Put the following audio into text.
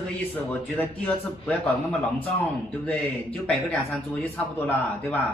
这个意思，我觉得第二次不要搞得那么隆重，对不对？你就摆个两三桌就差不多了，对吧？